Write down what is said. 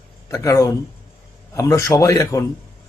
তার কারণ আমরা সবাই এখন